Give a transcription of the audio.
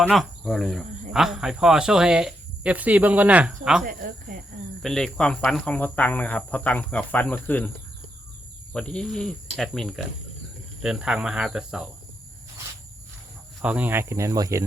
เนาะ พอแล้ว อ่ะให้พ่อโชว์ให้ FC เบิ่งก่อนนะเอา ใส่เอิร์กแค่ เป็นเลขความฝันของพ่อตังนะครับพ่อตังเพิ่งกับฝันเมื่อคืนวันนี้แอดมินกันเดินทางมาหาแต่เสาพอง่ายๆคือเน้นบ่เห็น